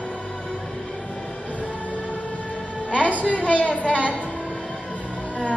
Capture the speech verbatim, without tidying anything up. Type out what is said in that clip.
Első helyezett.